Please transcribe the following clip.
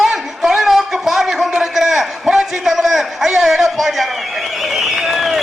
தொலைநோக்கு பார்வை கொண்டிருக்கிற புரட்சி தமிழர் ஐயா எடப்பாடி அவர்கள்.